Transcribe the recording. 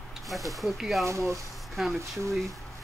Like a cookie almost, kind of chewy.